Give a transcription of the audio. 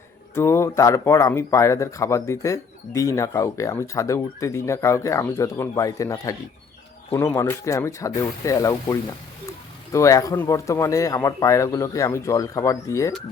তো তারপর আমি পায়রাদের খাবার দিতে দিই না কাউকে, আমি ছাদে উঠতে দিই না কাউকে, আমি যতক্ষণ বাড়িতে না থাকি কোনো মানুষকে আমি ছাদে উঠতে অ্যালাউ করি না। তো এখন বর্তমানে আমার পায়রাগুলোকে আমি জল খাবার দিয়ে।